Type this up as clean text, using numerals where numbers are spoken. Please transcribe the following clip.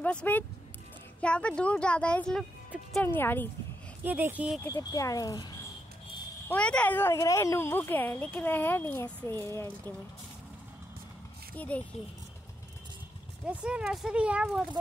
बस में यहाँ पे दूर ज़्यादा है इसलिए पिक्चर नहीं आ रही। ये देखिए कितने प्यारे हैं। वो तो ऐसा लग रहा है नींबू के हैं, लेकिन है नहीं ऐसे रियलिटी में। ये देखिए वैसे नर्सरी है बहुत।